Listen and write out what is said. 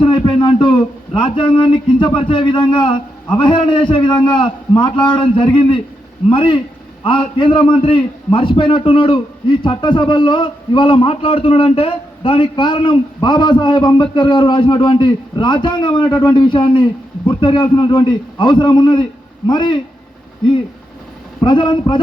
అయిపోయిందంటూ రాజ్యాంగాన్ని కించపరిచే విధంగా, అవహేళన చేసే విధంగా మాట్లాడడం జరిగింది. మరి ఆ కేంద్ర మంత్రి మర్చిపోయినట్టున్నాడు. ఈ చట్టసభల్లో ఇవాళ మాట్లాడుతున్నాడంటే దానికి కారణం బాబాసాహెబ్ అంబేద్కర్ గారు రాసినటువంటి రాజ్యాంగం అనేటటువంటి విషయాన్ని గుర్తెరగాల్సినటువంటి అవసరం ఉన్నది. మరి ఈ ప్రజా.